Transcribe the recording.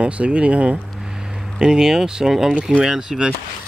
They really are. Anything else? I'm looking around to see if they...